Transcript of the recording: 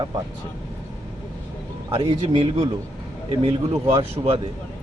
পাচ্ছে। আর এই যে মিলগুলো, এই মিলগুলো হওয়ার সুবাদে